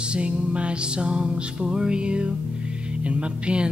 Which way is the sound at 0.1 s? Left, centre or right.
Right.